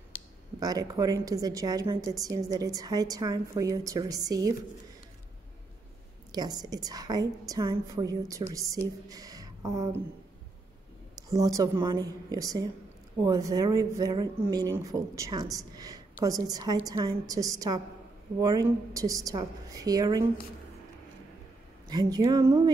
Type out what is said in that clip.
But according to the judgment, it seems that it's high time for you to receive. Yes, it's high time for you to receive lots of money, you see, or a very, very meaningful chance, because it's high time to stop worrying, to stop fearing, and you are moving.